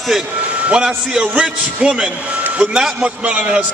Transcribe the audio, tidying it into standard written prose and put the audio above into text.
When I see a rich woman with not much melanin in her